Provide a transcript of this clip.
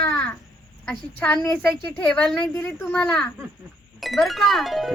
अशी छान नेसायची ठेवायला नाही दिली तुम्हाला, बर का?